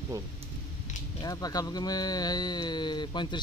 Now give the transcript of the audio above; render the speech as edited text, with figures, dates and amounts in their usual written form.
ଏହା ପାଖାପାଖି ମୁଁ ଏଇ 35।